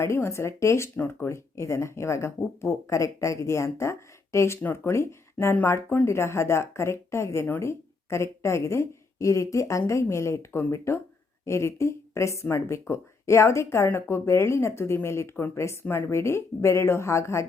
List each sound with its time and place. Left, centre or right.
0.0 s speech: left